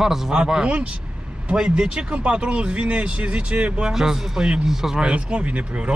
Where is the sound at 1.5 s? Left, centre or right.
Right.